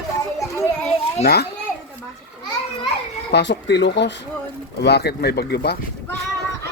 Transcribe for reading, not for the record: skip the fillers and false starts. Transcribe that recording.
Na? Pasok ti Ilocos? Bakit, may bagyo ba? Diba?